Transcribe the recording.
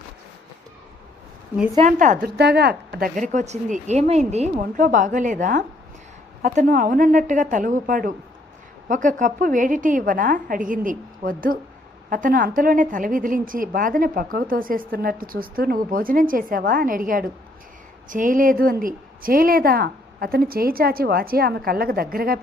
నిశాంత అదుర్దాగా దగ్గరికి వచ్చింది. ఏమైంది? ఒంట్లో బాగోలేదా? అతను అవునన్నట్టుగా తల ఊపాడు. ఒక కప్పు వేడి టీ ఇవ్వనా? అడిగింది. వద్దు. అతను అంతలోనే తల విదిలించి బాధని పక్కకు తోసేస్తున్నట్టు చూస్తూ నువ్వు భోజనం చేశావా అని అడిగాడు. చేయలేదు అంది. చేయలేదా? అతను చేయి చాచి వాచి ఆమె కళ్ళకు దగ్గరగా.